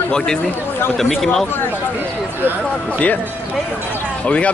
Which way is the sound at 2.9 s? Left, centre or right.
Left.